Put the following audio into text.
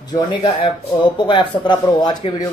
Gionee का Oppo का F17 pro आज के वीडियो।